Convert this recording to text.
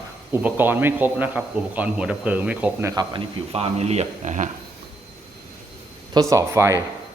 อุปกรณ์ไม่ครบนะครับ อุปกรณ์หัวดับเพลิงไม่ครบนะครับ อันนี้ผิวฝ้าไม่เรียบนะฮะ ทดสอบไฟ